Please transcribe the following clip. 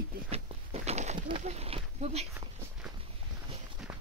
Bye bye.